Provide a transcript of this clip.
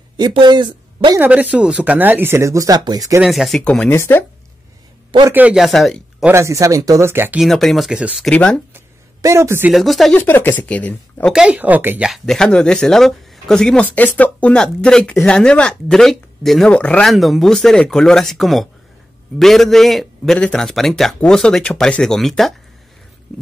Y pues vayan a ver su canal y si les gusta, pues quédense así como en este. Porque ya saben, ahora sí saben todos que aquí no pedimos que se suscriban. Pero pues si les gusta, yo espero que se queden. Ok, ya, dejando de ese lado, conseguimos esto, una Drake, la nueva Drake del nuevo Random Booster, el color así como verde, verde transparente acuoso, de hecho parece de gomita.